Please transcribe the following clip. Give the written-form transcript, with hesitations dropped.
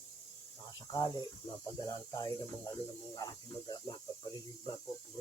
Baka sakali, mapadala tayo ng mga ano, ng mga ating mga mapaparinig.